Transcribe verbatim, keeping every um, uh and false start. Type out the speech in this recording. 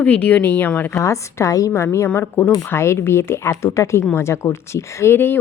Video নেই আমার। First time আমি আমার কোনো ভাইয়ের বিয়েতে এতটা ঠিক মজা করছি। এর এই।